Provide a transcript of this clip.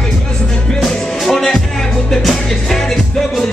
Guzzling billies on the ad with the package addicts double.